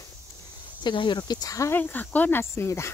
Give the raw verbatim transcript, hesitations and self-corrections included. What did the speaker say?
제가 이렇게 잘 갖고 놨습니다.